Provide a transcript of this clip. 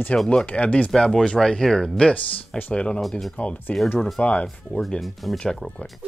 Detailed look at these bad boys right here. This, actually, I don't know what these are called. It's the Air Jordan 5 Oregon. Let me check real quick.